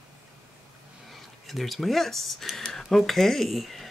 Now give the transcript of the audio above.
And there's my S. Okay.